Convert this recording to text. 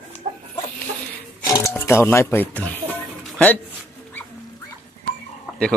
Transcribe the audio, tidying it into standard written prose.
तो नहीं पाई तो है। देखो।